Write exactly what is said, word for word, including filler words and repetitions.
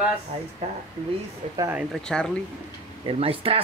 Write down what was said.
Ahí está Luis, ahí está, entra Charlie, el maestrazo.